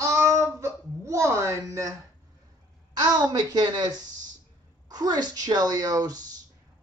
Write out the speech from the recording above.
Of 1, Al MacInnis, Chris Chelios,